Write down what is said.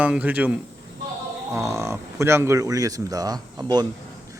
글 좀 분양글 올리겠습니다. 한번.